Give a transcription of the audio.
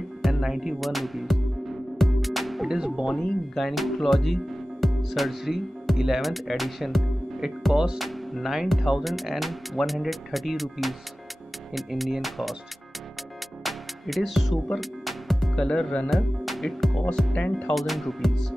91 rupees. It is Bonnie Gynecology Surgery 11th edition. It costs 9,130 rupees in Indian cost. It is Super Color Runner. It costs 10,000 rupees.